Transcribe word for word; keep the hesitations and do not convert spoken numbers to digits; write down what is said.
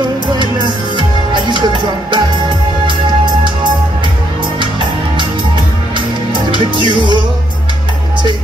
When I used to drop by to pick you up and take.